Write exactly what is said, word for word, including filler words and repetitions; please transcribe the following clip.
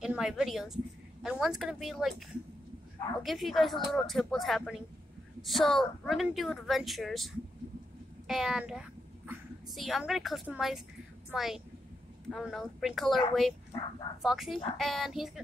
In my videos. And one's gonna be like, I'll give you guys a little tip what's happening. So we're gonna do adventures, and see, I'm gonna customize my, I don't know, spring color wave Foxy, and he's gonna.